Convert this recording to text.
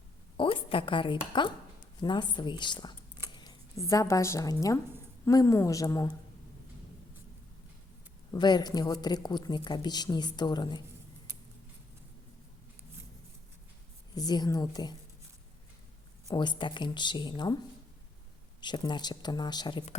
Ось така рибка в нас вийшла. За бажанням ми можемо верхнього трикутника бічні сторони зігнути ось таким чином, щоб начебто наша рибка.